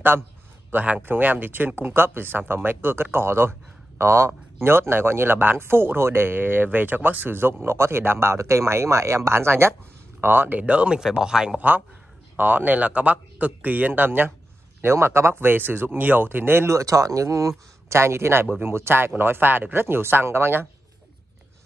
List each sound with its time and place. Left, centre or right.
0.7 s a man's voice: right
4.6 s speech: right
10.2 s speech: right
10.6 s speech: right
11.0 s speech: centre
12.4 s a man's voice: right
14.8 s speech: right
15.4 s speech: right
16.6 s speech: right